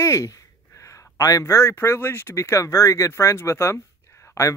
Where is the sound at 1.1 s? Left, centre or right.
Left.